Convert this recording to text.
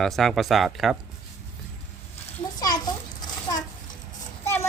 สร้างปราสาทครับ มุสาต้องปัก แต่